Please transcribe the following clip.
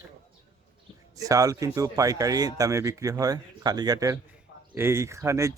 চাউল কিন্তু পাইকারি দামে বিক্রি হয় কালীঘাটের এইখানে।